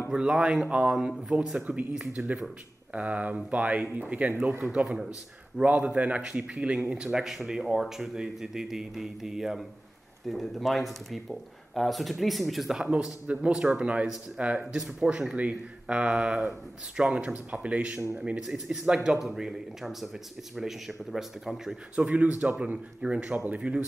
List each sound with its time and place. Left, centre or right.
0.1 s speech: centre; by 4.6 s right
4.7 s speech: centre
12.9 s speech: centre
22.0 s speech: right